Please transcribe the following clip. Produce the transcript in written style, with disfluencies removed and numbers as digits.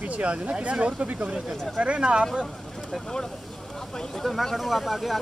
पीछे आ जाना, किसी और को भी कवरेज करना। करें ना आप, तो मैं खड़ा हूँ, आप आगे।